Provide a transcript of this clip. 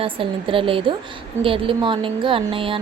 అసలు నిద్ర లేదు. ఇంక ఎర్లీ మార్నింగ్ అన్నయ్య.